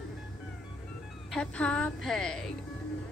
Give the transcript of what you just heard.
Peppa Pig.